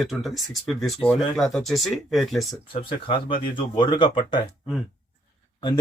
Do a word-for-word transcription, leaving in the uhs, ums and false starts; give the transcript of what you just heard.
ఉంటుంది, six feet తీసుకోవాలి. Cloth వచ్చేసి వెయిట్ లెస్. सबसे खास बात, ये जो बॉर्डर का पट्टा है। अंदर।